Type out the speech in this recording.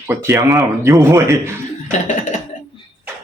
ก็เถียงแล้วมันอยู่เว้ย